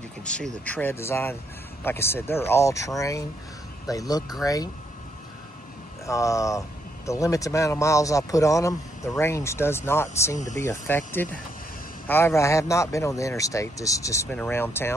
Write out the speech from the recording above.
You can see the tread design. Like I said, they're all terrain. They look great. The limited amount of miles I put on them, the range does not seem to be affected. However, I have not been on the interstate. This has just been around town.